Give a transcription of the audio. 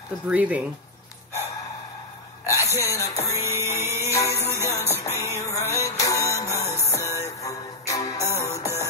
The breathing. I cannot breathe without you being right by my side.